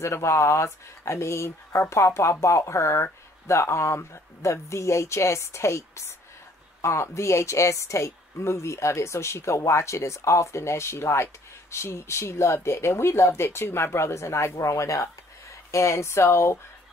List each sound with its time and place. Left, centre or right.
0.0 s speech: left